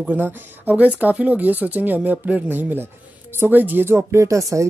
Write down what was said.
करना। अब गाइस काफ़ी लोग ये सोचेंगे हमें अपडेट नहीं मिला है। सो गाइस ये जो अपडेट है शायद।